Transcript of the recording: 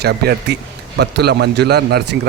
అభ్యర్థి బత్తుల మంజుల నర్సింగ్.